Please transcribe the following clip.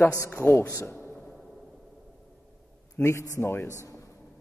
Das Große. Nichts Neues.